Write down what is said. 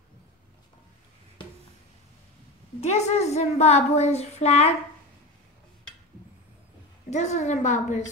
This is Zimbabwe's flag. This is Zimbabwe's.